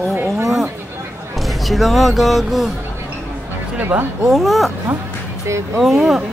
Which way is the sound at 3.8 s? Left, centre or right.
Right.